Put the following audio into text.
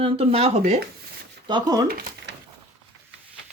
না হবে তখন।